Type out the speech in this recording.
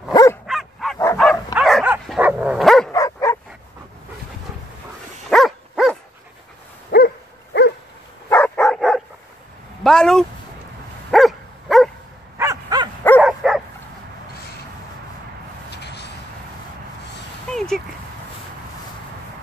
Balu. Hey, Chick.